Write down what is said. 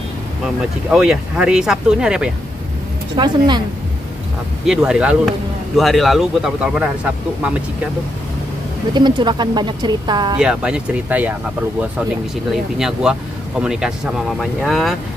Mama Cika. Oh ya, hari Sabtu ini hari apa ya? Sekarang Senin. Iya, 2 hari lalu. 2 hari lalu gue telepon-telepon hari Sabtu Mama Cika tuh. Berarti mencurahkan banyak cerita. Iya, banyak cerita ya, nggak perlu gue sounding di sini. Intinya gue komunikasi sama mamanya.